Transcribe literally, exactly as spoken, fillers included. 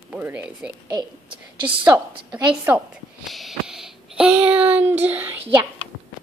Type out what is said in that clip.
Where is it? It just salt, okay, salt. And yeah.